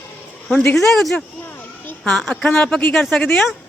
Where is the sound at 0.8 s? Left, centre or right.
Centre.